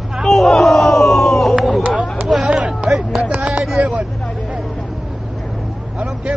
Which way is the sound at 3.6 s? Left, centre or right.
Centre.